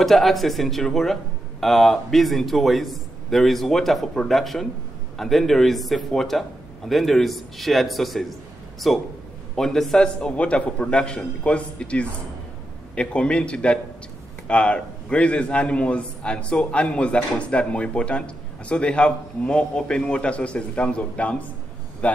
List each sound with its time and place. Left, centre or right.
0.0 s a man's voice: centre
10.3 s a man's voice: centre